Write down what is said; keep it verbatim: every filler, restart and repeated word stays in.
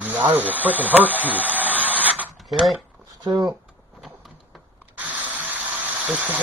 I will freaking hurt you. Okay, it's two. This.